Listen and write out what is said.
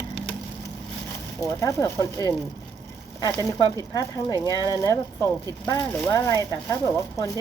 โอ้ถ้าเผื่อคนอื่น อาจจะมีความผิดพลาดทางหน่วยงานนะเนอะแบบส่งผิดบ้านหรือว่าอะไร แต่ถ้าเผื่อว่าคนที่